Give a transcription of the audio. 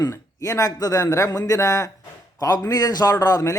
ಏನಾಗ್ತದೆ ಅಂದರೆ, ಮುಂದಿನ ಕಾಗ್ನಿಜೆನ್ಸ್ ಆರ್ಡರ್ ಆದಮೇಲೆ.